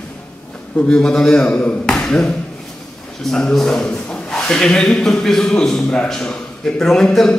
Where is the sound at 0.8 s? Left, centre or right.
Centre.